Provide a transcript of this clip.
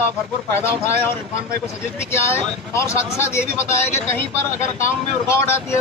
भरपूर फायदा उठाया और इरफान भाई को सजेस्ट भी किया है और साथ ही साथ ये भी बताया कि कहीं पर अगर काम में रुकावट आती है।